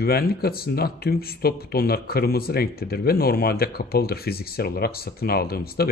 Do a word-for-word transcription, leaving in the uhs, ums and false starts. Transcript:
Güvenlik açısından tüm stop butonlar kırmızı renktedir ve normalde kapalıdır fiziksel olarak satın aldığımızda.